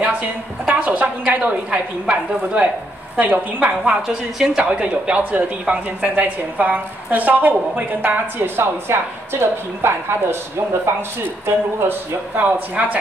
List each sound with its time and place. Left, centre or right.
0.0 s a woman's voice: right
4.4 s a woman's voice: centre